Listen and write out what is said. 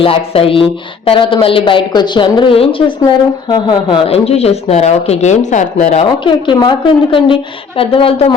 Relax అయ్యి తర్వాత మళ్ళీ బయటకు వచ్చి అందరూ ఏం చేస్తున్నారు, హాహాహా ఎంజాయ్ చేస్తున్నారా, ఓకే గేమ్స్ ఆడుతున్నారా, ఓకే ఓకే మాకు ఎందుకండి పెద్దవాళ్ళతో.